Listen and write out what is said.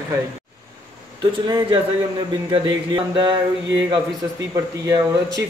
खाएगी। तो चलें, जैसा कि हमने बिन का देख लिया है, ये काफ़ी सस्ती पड़ती है और अच्छी।